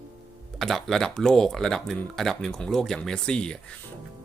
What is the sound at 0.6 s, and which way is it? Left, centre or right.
Speech, centre.